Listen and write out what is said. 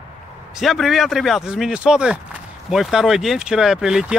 Всем привет, ребят, из Миннесоты. Мой второй день. Вчера я прилетел.